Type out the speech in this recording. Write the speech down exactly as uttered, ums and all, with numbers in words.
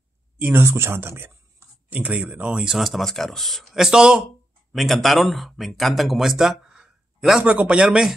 Y no se escuchaban tan bien. Increíble, ¿no? Y son hasta más caros. Es todo. Me encantaron. Me encantan como esta. Gracias por acompañarme.